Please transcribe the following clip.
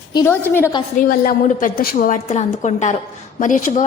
ఈ రోజు మీరు ఒక స్త్రీ వల్ల మూడు పెద్ద శుభవార్తలు అందుకుంటారు. మరియు శుభ.